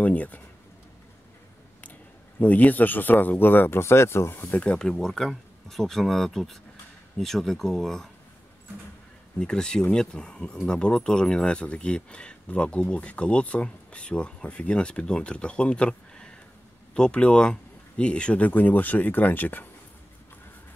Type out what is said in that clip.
Нет. Ну, единственное, что сразу в глаза бросается, вот такая приборка. Собственно, тут ничего такого некрасивого нет. Наоборот, тоже мне нравятся такие два глубоких колодца. Все офигенно. Спидометр, тахометр, топливо. И еще такой небольшой экранчик.